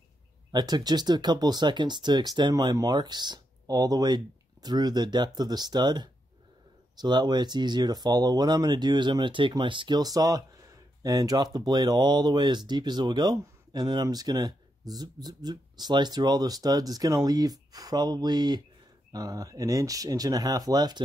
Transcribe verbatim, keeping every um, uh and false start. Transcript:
I took just a couple seconds to extend my marks all the way through the depth of the stud, so that way it's easier to follow. What I'm gonna do is I'm gonna take my skill saw and drop the blade all the way as deep as it will go, and then I'm just gonna zip, zip, zip, slice through all those studs. It's gonna leave probably uh, an inch, inch and a half left.